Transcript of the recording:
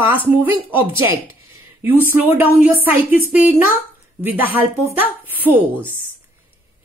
Fast moving object. You slow down your cycle speed now with the help of the force.